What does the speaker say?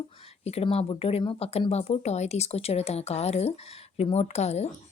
ఇక్కడ మా బుడ్డోడేమో పక్కన బాబు టాయ్ తీసుకొచ్చాడు, తన car, remote car.